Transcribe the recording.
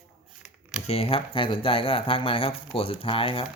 โอเคครับ ใครสนใจก็ทักมาครับขวดสุดท้ายครับ